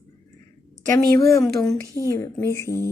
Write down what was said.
จะมีเพิ่มตรงที่แบบมีสี